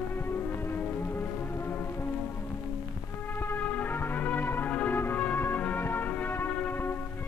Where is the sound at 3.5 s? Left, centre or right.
Left.